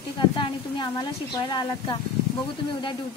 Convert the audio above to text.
करता आणि तुम्ही आम्हाला शिकवायला आलात का? बघू तुम्ही उद्या ड्युटी.